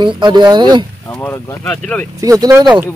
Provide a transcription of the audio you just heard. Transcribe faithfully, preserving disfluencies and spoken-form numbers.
Adi ani eh. Amor gwan. Ah, tilaw. Sige, tilaw daw.